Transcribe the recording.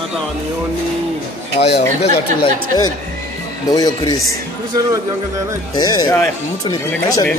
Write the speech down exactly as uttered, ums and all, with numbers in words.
Hata wanioni. Haya, ongeza tu light. Eh, ndio huyo Chris. Chris, unajiongeza light. Eh, mtu ni maisha ni.